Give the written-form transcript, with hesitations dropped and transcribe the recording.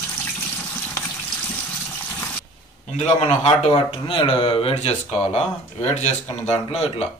ముందుగా మనం హాట్ వాటర్ను ఇక్కడ వేడి చేసుకోవాలా. వేడి చేసుకున్న దాంట్లో ఇట్లా.